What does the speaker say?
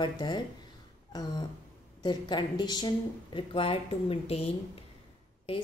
Further, the condition required to maintain is